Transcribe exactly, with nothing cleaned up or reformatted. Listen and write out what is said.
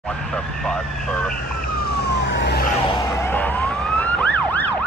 One seven five service.